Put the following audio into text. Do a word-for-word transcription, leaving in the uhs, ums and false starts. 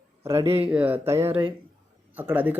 Ready తయారై అక్కడ అధికారులు.